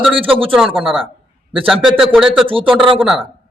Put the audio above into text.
తొడిగించుకొని కూర్చున్నాం అనుకున్నారా? మీరు చంపేస్తే కొడేస్తే చూస్తుంటారు అనుకున్నారా?